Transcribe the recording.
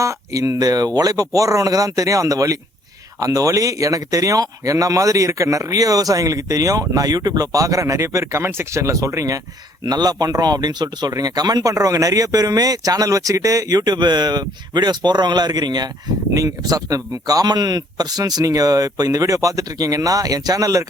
இந்த உழைப்பை போடுறவனுக்கு தான் தெரியும் அந்த வலி. அந்த வலி எனக்கு தெரியும். என்ன மாதிரி இருக்க நிறைய விவசாயிங்களுக்கு தெரியும். நான் யூடியூப்ல பார்க்குறேன், நிறைய பேர் கமெண்ட் செக்ஷனில் சொல்கிறீங்க நல்லா பண்ணுறோம் அப்படின்னு சொல்லிட்டு சொல்கிறீங்க. கமெண்ட் பண்ணுறவங்க நிறைய பேருமே சேனல் வச்சுக்கிட்டு யூடியூப் வீடியோஸ் போடுறவங்களா இருக்கிறீங்க. நீங்கள் காமன் பர்சன்ஸ், நீங்கள் இப்போ இந்த வீடியோ பார்த்துட்டு இருக்கீங்கன்னா என் சேனலில் இருக்க.